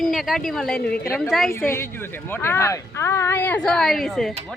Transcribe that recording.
ને ગાડીમાં લઈને વિક્રમ જાય છે. આ અહીંયા જો આવી છે.